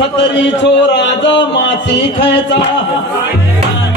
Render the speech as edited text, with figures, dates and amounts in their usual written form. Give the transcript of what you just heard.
छतरी छोरा जा माती खेचा।